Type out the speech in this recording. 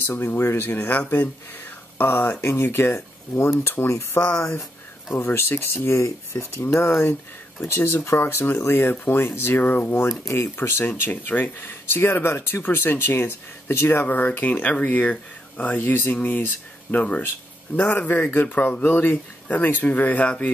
Something weird is going to happen, and you get 125 over 6859, which is approximately a 0.018% chance, right? So you got about a 2% chance that you'd have a hurricane every year using these numbers. Not a very good probability. That makes me very happy.